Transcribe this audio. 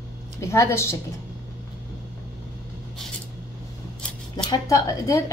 بهذا الشكل لحتى أقدر.